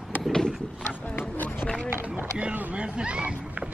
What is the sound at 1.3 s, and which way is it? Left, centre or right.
Run, left.